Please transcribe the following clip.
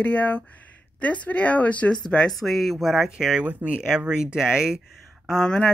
Video. This video is just basically what I carry with me every day. And I